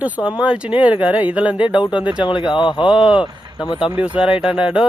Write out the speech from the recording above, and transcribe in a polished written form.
சமாளிச்சுனே இருக்காரு. இதுல இருந்தே டவுட் வந்துருச்சு அவங்களுக்கு, ஓஹோ நம்ம தம்பி உஷாராயிட்டான்டா.